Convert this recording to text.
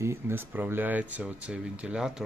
І не справляється оцей вентилятор.